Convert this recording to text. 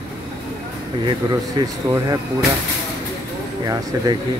ये grocery store है पूरा, यहाँ से देखिए।